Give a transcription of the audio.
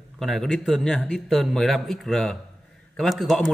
Con này có Ditton nhá, Ditton 15XR. Các bác cứ gõ.